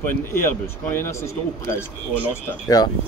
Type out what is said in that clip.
På en Airbus kan jeg nesten stå oppreist og laste. Ja.